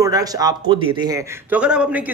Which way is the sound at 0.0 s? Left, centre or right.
Centre.